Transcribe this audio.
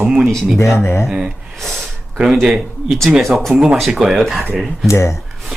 전문이시니까. 네네. 네. 그럼 이제 이쯤에서 궁금하실 거예요, 다들. 네.